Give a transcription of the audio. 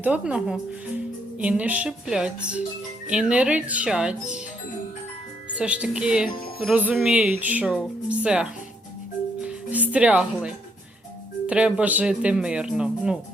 Одного і не шиплять, і не ричать. Все ж таки розуміють, що все, встрягли. Треба жити мирно. Ну,